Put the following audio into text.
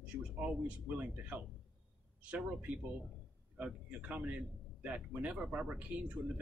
She was always willing to help. Several people commented that whenever Barbara came to an event,